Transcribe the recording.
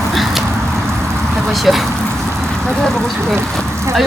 해보시오. 저도 해보고 싶어요.